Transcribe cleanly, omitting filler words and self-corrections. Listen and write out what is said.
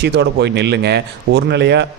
லட்சியத்தோடு போய் நில்லுங்க. ஒரு நிலையாக.